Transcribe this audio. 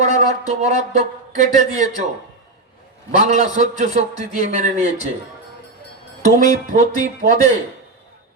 করার অর্থ বরাদ্দ কেটে দিয়েছ, বাংলা সহ্য শক্তি দিয়ে মেনে নিয়েছে। তুমি প্রতি পদে।